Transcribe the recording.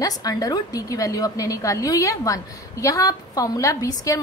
Under root D की value आपने निकाली हुई है 1। यहाँ आप formula b square।